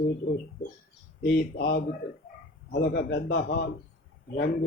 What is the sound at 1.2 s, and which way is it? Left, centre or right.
A man's voice, left.